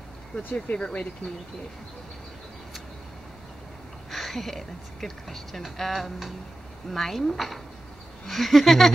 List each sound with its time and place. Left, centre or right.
0.6 s speech: centre
4.1 s a woman's voice: centre